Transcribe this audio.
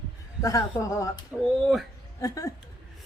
ตาบอด โอ้ย